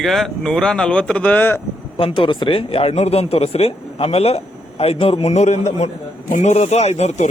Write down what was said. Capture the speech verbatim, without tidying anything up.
ಈಗ ನೂರ ನಲ್ವತ್ತರದ ಒಂದು ತೋರಿಸ್ರಿ, ಎರಡ್ನೂರ್ದು ಒಂದು ತೋರಿಸ್ರಿ, ಆಮೇಲೆ ಐದ್ನೂರು, ಮುನ್ನೂರಿಂದ ಮುನ್ನೂರ ಅಥವಾ ಐದ್ನೂರು ತೋರಿಸ್ರಿ.